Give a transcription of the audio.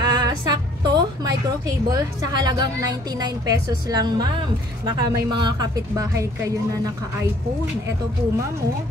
Sakto micro cable sa halagang 99 pesos lang, ma'am. Baka may mga kapitbahay kayo na naka-iPhone. Ito po, ma'am, oh.